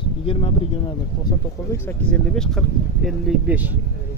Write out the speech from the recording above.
21 21, 99 855 40 55.